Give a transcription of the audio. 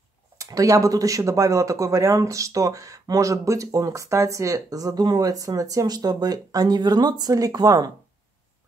То я бы тут еще добавила такой вариант, что, может быть, он, кстати, задумывается над тем, чтобы, а не вернуться ли к вам.